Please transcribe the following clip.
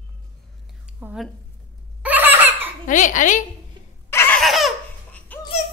और अरे अरे।